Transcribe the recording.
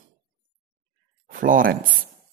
Florence.